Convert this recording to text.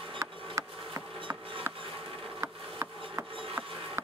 (no speech)